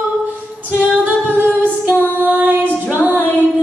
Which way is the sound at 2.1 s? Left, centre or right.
Right.